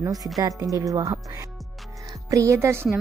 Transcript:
സിദ്ധാർത്ഥിന്റെ വിവാഹം. പ്രിയദർശനും.